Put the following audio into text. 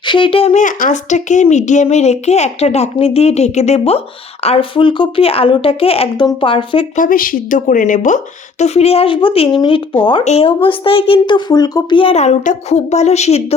সেই টাইমে আঁচটাকে মিডিয়ামে রেখে একটা ঢাকনি দিয়ে ঢেকে দেব আর ফুলকপি আলুটাকে একদম পারফেক্টভাবে সিদ্ধ করে নেব। তো ফিরে আসবো 3 মিনিট পর। এই অবস্থায় কিন্তু ফুলকপি আর আলুটা খুব ভালো সিদ্ধ।